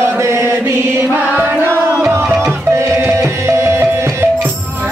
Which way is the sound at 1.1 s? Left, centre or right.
Right.